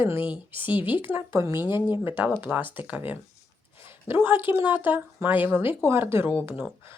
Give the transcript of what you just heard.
Всі вікна поміняні металопластикові. Друга кімната має велику гардеробну.